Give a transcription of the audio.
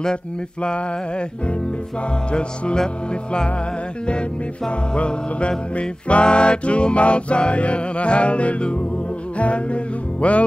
Let me fly. Let me fly. Just let me fly. Let me fly. Well, let me fly to Mount Zion. Hallelujah. Hallelujah. Well,